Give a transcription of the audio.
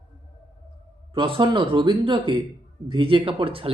প্রসন্ন রবীন্দ্রকে ভিজে কাপড়।